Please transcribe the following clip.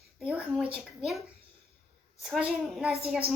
Друг Мульчик. Він схожий на Сіріус.